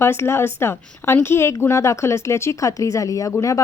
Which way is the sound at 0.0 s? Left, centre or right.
Left.